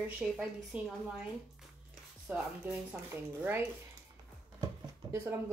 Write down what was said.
Shape I be seeing online. So I'm doing something right. This is what I'm